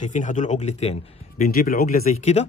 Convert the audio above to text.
شايفين هدول عجلتين، بنجيب العجلة زي كده.